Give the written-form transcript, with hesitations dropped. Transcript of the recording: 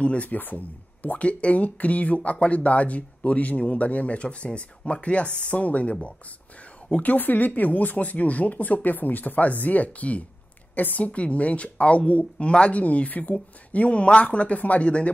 Nesse perfume, porque é incrível a qualidade do Origine 1 da linha Match of Sense, uma criação da In The Box. O que o Felipe Russo conseguiu junto com seu perfumista fazer aqui é simplesmente algo magnífico e um marco na perfumaria da In The.